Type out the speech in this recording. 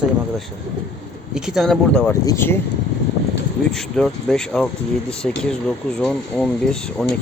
Sayayım arkadaşlar. İki tane burada var. 2, 3, 4, 5, 6, 7, 8, 9, 10, 11, 12.